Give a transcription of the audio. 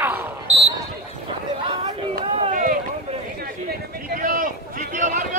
Sitio, sitio, Marco.